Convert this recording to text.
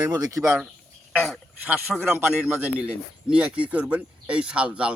এর মধ্যে কিবা 700 গ্রাম পানির মাঝে নিলেন, নিয়ে কী করবেন, এই ছাল জাল।